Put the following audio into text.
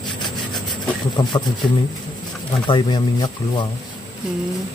Itu tempat untuk rantai punya minyak keluar.